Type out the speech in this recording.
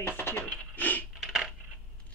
Too.